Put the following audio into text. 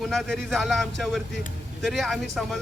गुन्हा जरी झाला आमच्यावरती तरी आम्ही समाज.